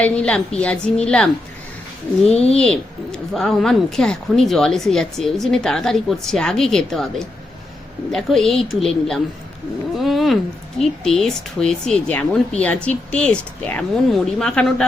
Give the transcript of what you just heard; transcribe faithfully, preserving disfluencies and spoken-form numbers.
নিলাম, পেঁয়াজি নিলাম, নিয়ে বাহ, আমার মুখে এখনই জল এসে যাচ্ছে, ওই জন্য তাড়াতাড়ি করছি, আগে খেতে হবে। দেখো এই তুলে নিলাম। কি টেস্ট হয়েছে, যেমন পেঁয়াজির টেস্ট তেমন মুড়ি মাখানোটা।